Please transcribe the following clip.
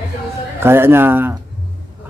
Kayaknya.